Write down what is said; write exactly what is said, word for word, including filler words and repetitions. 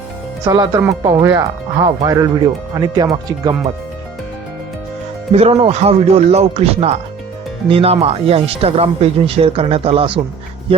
चला तर मग पाहूया हा व्हायरल व्हिडिओ आणि त्यामागची गंमत. मित्रांनो, हा व्हिडिओ लव कृष्णा निनामा या इंस्टाग्राम पेजवरून शेअर करण्यात आला असून या.